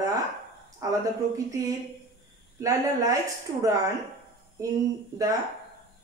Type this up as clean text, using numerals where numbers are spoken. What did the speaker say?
আলাদা প্রকৃতির। Laila likes to run in the